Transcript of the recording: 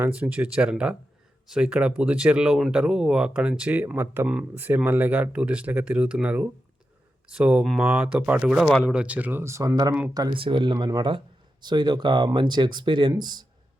France నుంచి వచ్చారంట. So ఇక్కడ పుదుచ్చేరిలో ఉంటారు. అక్కడ నుంచి మొత్తం సేమ్ మనలాగా టూరిస్ట్ లాగా తిరుగుతున్నారు. సో మాతో పాటు కూడా వాళ్ళు కూడా వచ్చారు. సో అందరం కలిసి వెళ్ళినాం అనమాట. సో ఇది ఒక మంచి ఎక్స్పీరియన్స్.